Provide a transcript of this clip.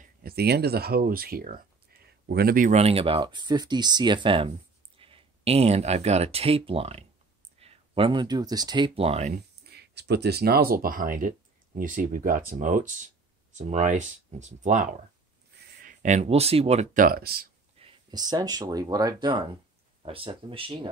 At the end of the hose here, we're going to be running about 50 CFM, and I've got a tape line. What I'm going to do with this tape line is put this nozzle behind it, and you see we've got some oats, some rice, and some flour. And we'll see what it does. Essentially, what I've done, I've set the machine up.